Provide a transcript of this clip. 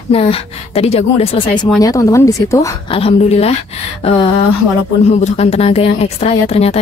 Nah, tadi jagung udah selesai semuanya teman-teman di situ. Alhamdulillah, walaupun membutuhkan tenaga yang ekstra ya, ternyata.